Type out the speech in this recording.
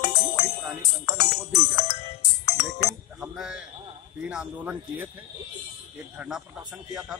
थी वही पुरानी पेंशन हमको दी जाए। लेकिन हमने 3 आंदोलन किए थे, एक धरना प्रदर्शन किया था।